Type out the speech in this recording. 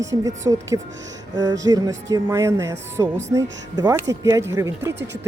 8% жирності, майонез соусний 25 гривень, 34.